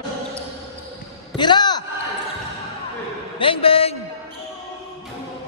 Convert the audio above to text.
Tira! Bang, bang!